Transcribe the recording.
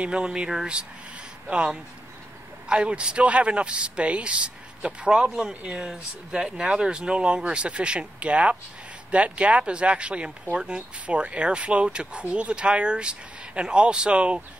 Millimeters. I would still have enough space. The problem is that now there's no longer a sufficient gap. That gap is actually important for airflow to cool the tires, and also